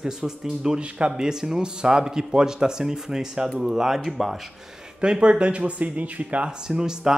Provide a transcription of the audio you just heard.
Pessoas têm dores de cabeça e não sabem que pode estar sendo influenciado lá de baixo. Então é importante você identificar se não está.